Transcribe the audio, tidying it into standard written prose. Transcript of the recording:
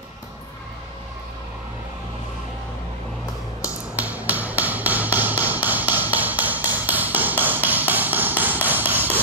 (no speech)